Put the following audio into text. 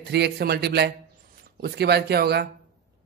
3x से multiply. उसके बाद क्या होगा?